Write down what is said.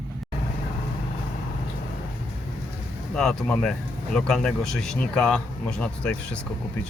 No a tu mamy lokalnego rzeźnika. Można tutaj wszystko kupić.